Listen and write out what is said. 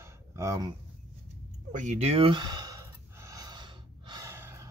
What you do,